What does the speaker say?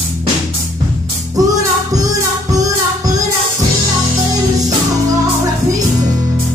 Put up, put up, put up, put up, put up, baby song on repeat.